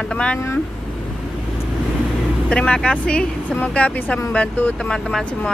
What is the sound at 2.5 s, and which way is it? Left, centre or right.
Speech, centre.